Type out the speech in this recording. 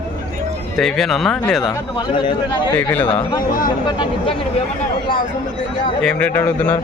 తెగిపోయానన్నా లేదా? తెగిపోలేదా? ఏం రేట్ అడుగుతున్నారు?